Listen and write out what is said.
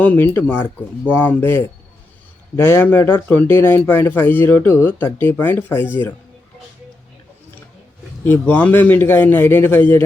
Mint mark Bombay. Diameter 29.50 to 30.50. ఈ Bombay mint coin identify చేయడానికి.